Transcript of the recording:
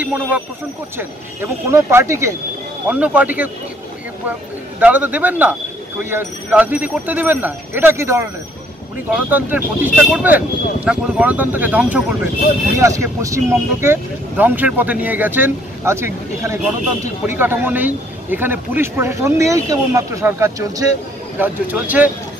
মনোভাব পোষণ করছেন এবং কোনো পার্টিকে অন্য পার্টিকে দাঁড়াতে দেবেন না, রাজনীতি করতে দেবেন না, এটা কি ধরনের? উনি গণতন্ত্রের প্রতিষ্ঠা করবেন না কোনো গণতন্ত্রকে ধ্বংস করবেন? উনি আজকে পশ্চিমবঙ্গকে ধ্বংসের পথে নিয়ে গেছেন। আজকে এখানে গণতান্ত্রিক পরিকাঠামো নেই, এখানে পুলিশ প্রশাসন দিয়েই কেবলমাত্র সরকার চলছে, রাজ্য চলছে।